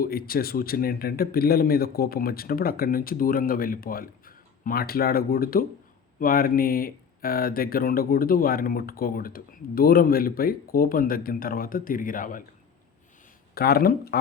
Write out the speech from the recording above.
ఇచ్చే సూచన ఏంటంటే, పిల్లల మీద కోపం వచ్చినప్పుడు అక్కడి నుంచి దూరంగా వెళ్ళిపోవాలి, మాట్లాడకూడదు, వారిని దగ్గర ఉండకూడదు, వారిని ముట్టుకోకూడదు. దూరం వెళ్ళిపోయి కోపం తగ్గిన తర్వాత తిరిగి రావాలి. కారణం,